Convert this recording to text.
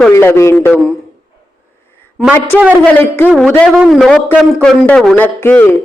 கொள்ள வேண்டும். மற்றவர்களுக்கு உதவும் நோக்கம் கொண்ட உனக்கு.